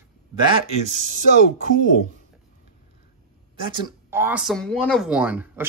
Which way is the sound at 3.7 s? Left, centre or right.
Centre.